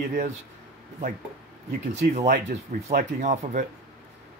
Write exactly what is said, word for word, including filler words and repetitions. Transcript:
It is. Like you can see the light just reflecting off of it.